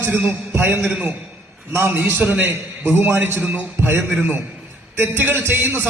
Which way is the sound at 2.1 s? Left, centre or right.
Right.